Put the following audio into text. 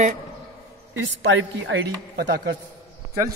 इस पाइप की आईडी पता कर चल।